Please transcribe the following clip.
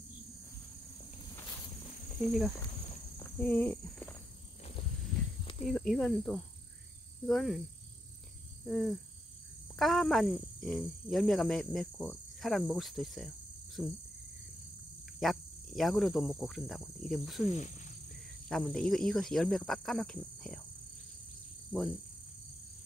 돼지가 이건 또 이건 까만 열매가 맺고 사람 먹을 수도 있어요. 무슨 약으로도 먹고 그런다고. 이게 무슨 나무인데 이것이 열매가 빡 까맣게 해요. 뭔.